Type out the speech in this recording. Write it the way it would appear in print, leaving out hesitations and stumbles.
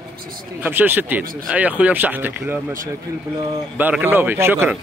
65. اي أخويا بصحتك. بلا مشاكل بلا. بارك الله فيك، شكرا.